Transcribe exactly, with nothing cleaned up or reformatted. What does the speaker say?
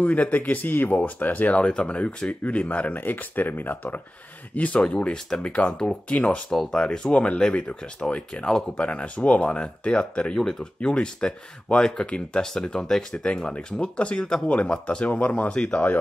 Ne teki siivousta ja siellä oli tämmönen yksi ylimääräinen Exterminator iso juliste, mikä on tullut Kinostolta, eli Suomen levityksestä oikein, alkuperäinen suomalainen teatterijuliste, vaikkakin tässä nyt on tekstit englanniksi, mutta siltä huolimatta se on varmaan siitä.